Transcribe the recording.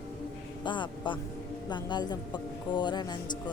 అబ్బా బంగాళదుంప కూర నంచుకో.